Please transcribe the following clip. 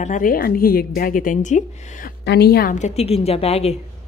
जाणार आहे. आणि ही एक बॅग आहे त्यांची आणि ह्या आमच्या तिघींच्या बॅग आहे.